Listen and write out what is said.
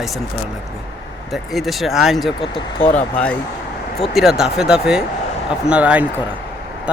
Licence করা লাগবে। দেখ এই দেশের আইন যে কত কড়া ভাই, প্রতিটা ধাপে ধাপে আপনার আইন করা।